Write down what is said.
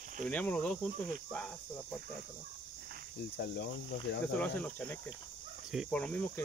Que veníamos los dos juntos, pues, a la parte de atrás. El salón, eso lo hacen los chaneques. Sí. Por lo mismo que.